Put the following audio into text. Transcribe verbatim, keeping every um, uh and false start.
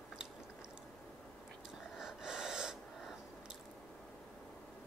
(no speech)